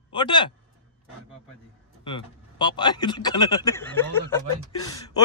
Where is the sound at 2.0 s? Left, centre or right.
Centre.